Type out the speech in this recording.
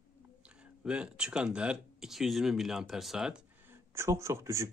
Ve çıkan değer 220 mAh. Çok çok düşük.